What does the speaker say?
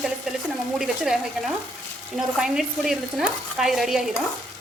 தெளிச்சு தெளித்து நம்ம மூடி வச்சு வேக வைக்கணும். இன்னொரு 5 மினிட்ஸ் கூட இருந்துச்சுன்னா காய் ரெடி ஆகிரும்.